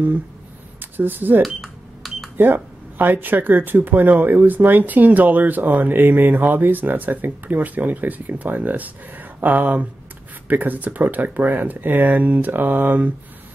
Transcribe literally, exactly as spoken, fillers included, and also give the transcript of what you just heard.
So this is it. Yeah, iChecker two point oh. It was nineteen dollars on A-Main Hobbies, and that's, I think, pretty much the only place you can find this, um, because it's a ProTech brand. And um,